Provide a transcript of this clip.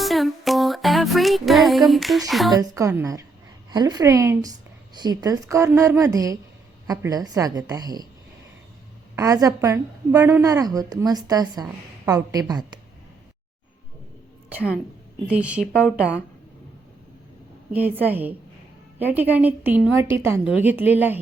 Simple every day. Welcome to Sheetal's Corner. Hello friends, Sheetal's कॉर्नरमध्ये आपलं स्वागत आहे. आज आपण बनवणार आहोत मस्त असा पावटे भात. छान देशी पावटा घ्यायचा आहे. या ठिकाणी 3 वाटी तांदूळ घेतलेला आहे.